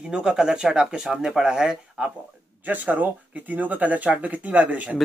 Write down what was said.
तीनों का colour chart आपके सामने पड़ा है, आप जज करो कि तीनों का कलर चार्ट में कितनी वाइब्रेशन।